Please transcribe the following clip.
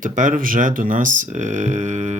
Тепер вже до нас.